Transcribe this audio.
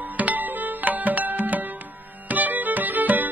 (no speech)